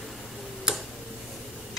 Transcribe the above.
(no speech)